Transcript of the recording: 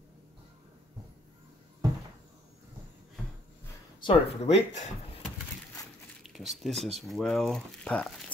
Sorry for the wait, because this is well packed.